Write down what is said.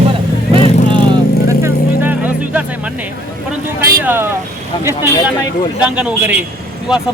बरं, रस्त्याची सुविधा असुविधाच आहे, मान्य आहे, परंतु काही ज्येष्ठ नागरिकांना एक क्रीडांगण वगैरे किंवा.